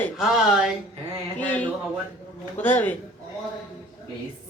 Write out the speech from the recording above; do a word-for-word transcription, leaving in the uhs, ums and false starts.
High. হ্যাঁ, hello, আবার কোথায় যাবে? প্লিজ।